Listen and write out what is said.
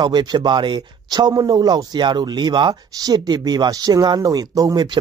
ပဲဖြစ်ပါတယ်။ 6မနှုတ်လောက်ဆရာတို့4ပါ8တစ်ပေးပါ8 5နှုတ်ရင်3ပဲဖြစ်